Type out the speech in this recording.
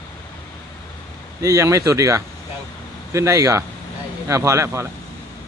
นี่ยังไม่สุดอีกเหรอ ขึ้นได้อีกเหรอ ได้ พอแล้วพอแล้ว